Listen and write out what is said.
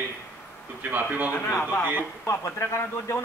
तुमची माफी मागून बोलतो की पत्रकारांना दोष देऊ.